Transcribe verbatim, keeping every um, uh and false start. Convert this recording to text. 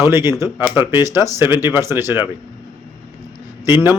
তাহলে কিন্তু আপনার পেজটা সেভেন্টি পার্সেন্ট এসে যাবে। তিন নম্বর।